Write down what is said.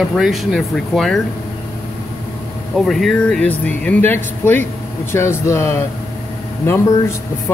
Separation if required. Over here is the index plate, which has the numbers, the